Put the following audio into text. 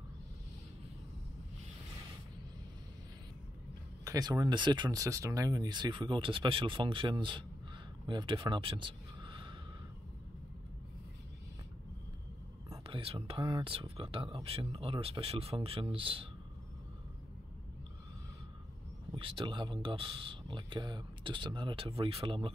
Okay, so we're in the Citroen system now, and you see if we go to special functions, we have different options. Replacement parts, we've got that option. Other special functions, we still haven't got like just an additive refill I'm looking.